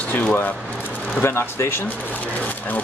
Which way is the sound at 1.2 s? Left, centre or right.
Left.